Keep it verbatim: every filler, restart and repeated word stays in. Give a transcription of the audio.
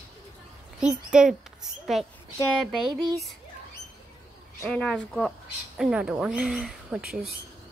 He's the, they're babies. And I've got another one, which is.